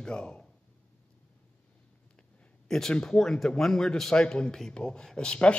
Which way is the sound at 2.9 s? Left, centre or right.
Centre.